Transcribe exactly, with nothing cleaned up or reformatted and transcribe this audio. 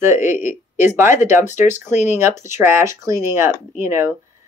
the is by the dumpsters, cleaning up the trash, cleaning up, you know,